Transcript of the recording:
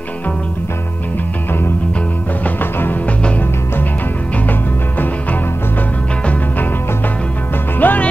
(no speech)